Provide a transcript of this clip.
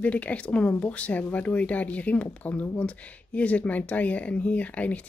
Wil ik echt onder mijn borst hebben, waardoor je daar die riem op kan doen. Want hier zit mijn taille en hier eindigt.